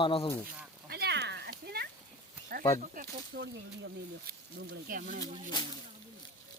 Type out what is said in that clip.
છું હું. અલ્યા અશ્વિના, કે કોક છોડ્યો વિડીયો મેલ્યો ડુંગળી કે હમણાં વિડીયો મેલ્યો.